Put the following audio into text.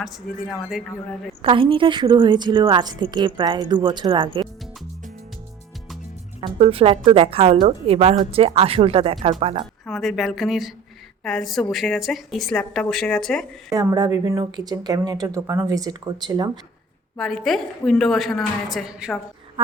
March, যেদিন আমাদের গৃহপ্রবেশ। কাহিনীটা শুরু হয়েছিল আজ থেকে প্রায় 2 বছর আগে। স্যাম্পল ফ্ল্যাট তো দেখা হলো, এবার হচ্ছে আসলটা দেখার পালা। আমাদের ব্যালকনির টাইলসও বসে গেছে, এই স্ল্যাবটা বসে গেছে। আমরা বিভিন্ন কিচেন ক্যাবিনেটের দোকানও ভিজিট করছিলাম। বাড়িতে উইন্ডো বসানো হয়েছে সব।